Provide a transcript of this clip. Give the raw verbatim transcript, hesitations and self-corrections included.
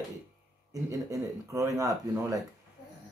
In, in, in growing up, you know, like.